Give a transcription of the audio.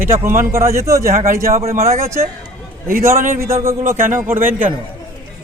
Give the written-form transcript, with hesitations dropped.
এটা প্রমাণ করা যেত যে হ্যাঁ, গাড়ি চাপা পড়ে মারা গেছে। এই ধরনের বিতর্কগুলো কেন করবেন কেন?